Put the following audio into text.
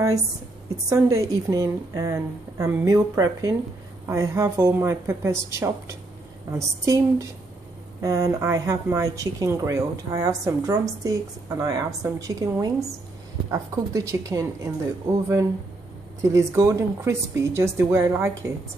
Guys, it's Sunday evening and I'm meal prepping. I have all my peppers chopped and steamed, and I have my chicken grilled. I have some drumsticks and I have some chicken wings. I've cooked the chicken in the oven till it's golden crispy, just the way I like it.